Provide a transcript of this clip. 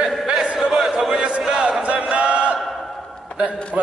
베스트보이 더본이었습니다. 감사합니다. 네, 고맙습니다.